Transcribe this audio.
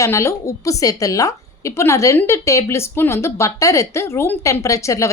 அளவு உப்பு சேர்த்துடலாம். இப்போ நான் 2 டேபிள் ஸ்பூன் வந்து பட்டர் எடுத்து ரூம் டெம்பரேச்சரில்.